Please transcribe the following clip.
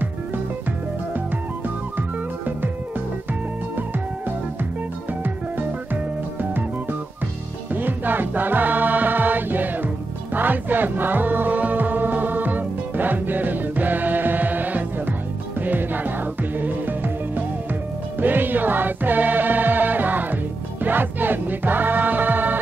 እንዳንተ አላየሁም አልሰማሁም፣ በምድርም በሰማይ እኔ አላውቅም። ልዩ አሰራር ያስደንቃል።